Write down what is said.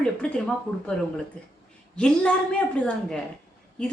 எப்படி தெரியுமா கொடுப்பாரு உங்களுக்கு. எல்லாருமே அப்படிதாங்க. இது.